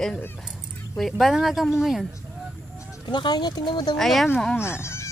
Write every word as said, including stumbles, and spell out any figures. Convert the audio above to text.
Wait, balangagan mo ngayon. Kinakain niya, tingnan mo, damo na. Ayan mo, oo nga.